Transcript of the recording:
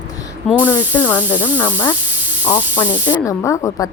3 whistle வந்ததும் நம்ம of பண்ணிவிட்டு நம்ம ஒரு 10.